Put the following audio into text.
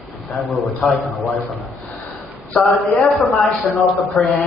Okay, we were taken away from it. So the affirmation of the preamble.